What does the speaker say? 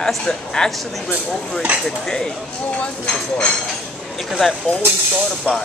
Pastor actually went over it today. What was it? Because I always thought about